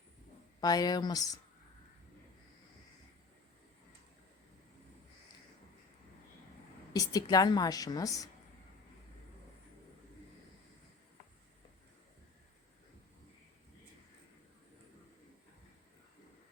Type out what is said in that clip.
Bayrağımız. İstiklal Marşımız.